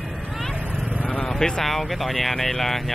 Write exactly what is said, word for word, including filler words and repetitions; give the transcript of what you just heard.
À, phía sau cái tòa nhà này là nhà.